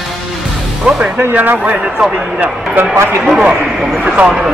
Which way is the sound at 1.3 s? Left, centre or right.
Right.